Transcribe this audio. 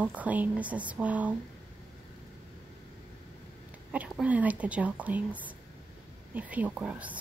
Clings as well. I don't really like the gel clings. They feel gross.